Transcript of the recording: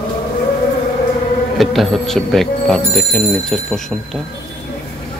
এটা হচ্ছে back part, দেখেন নিচের পোর্শনটা।